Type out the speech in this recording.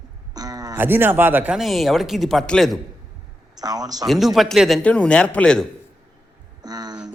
అది నా బాధ. కానీ ఎవరికి ఇది పట్టలేదు. అవును స్వామీజీ. ఎందుకు పట్టలేదంటే నువ్వు నేర్పలేదు.